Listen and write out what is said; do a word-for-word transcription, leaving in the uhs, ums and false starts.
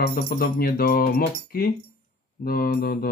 Prawdopodobnie do Mokki, do, do, do.